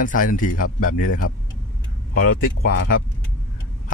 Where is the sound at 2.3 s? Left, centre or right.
Left.